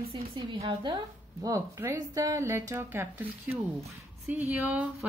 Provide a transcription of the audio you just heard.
See, we have the work. Trace the letter capital Q. See here, for